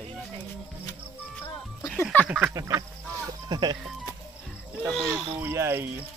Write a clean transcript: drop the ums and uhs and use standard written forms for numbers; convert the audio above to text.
Tita Buy Buyay.